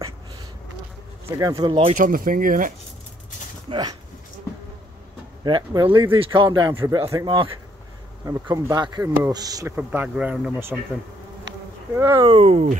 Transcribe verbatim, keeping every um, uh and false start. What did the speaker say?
They're going for the light on the thing, isn't it? Yeah, we'll leave these calm down for a bit, I think, Mark. And we'll come back and we'll slip a bag round them or something. Oh!